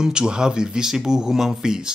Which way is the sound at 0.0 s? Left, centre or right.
Centre.